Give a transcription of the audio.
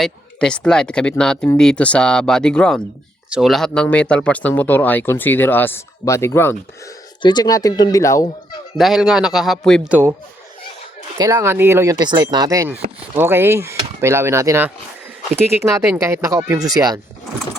Test light, kabit natin dito sa body ground. So lahat ng metal parts ng motor ay consider as body ground. So i-check natin itong dilaw. Dahil nga naka half wave to, kailangan ilaw yung test light natin. Okay, pailawin natin ha. Ikikik natin kahit naka-off yung susian.